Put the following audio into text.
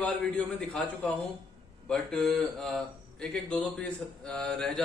बार video में दिखा चुका हूँ, बट एक एक दो दो पीस रह जाते।